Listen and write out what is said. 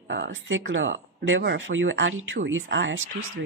Signal level for UART2 is RS23.